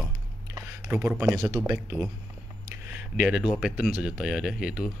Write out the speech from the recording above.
Rupa-rupanya satu bag tu dia ada dua pattern saja tayar dia, iaitu.